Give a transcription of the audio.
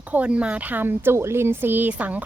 คนมาทำจุลินทรีย์สัง